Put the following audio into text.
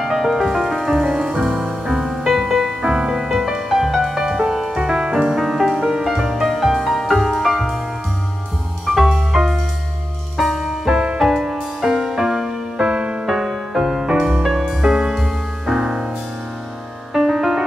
(no speech)